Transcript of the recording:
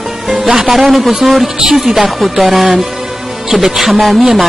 رهبران بزرگ چیزی در خود دارند که به تمامی.